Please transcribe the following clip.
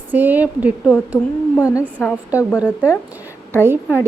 Same ditto ತುಂಬಾ ಸಾಫ್ಟಾಗಿ ಬರುತ್ತೆ. ಟ್ರೈ ಮಾಡಿ.